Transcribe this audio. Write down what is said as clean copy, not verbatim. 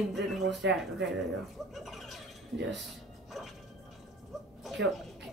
The whole stack. Okay, there you go. Just kill.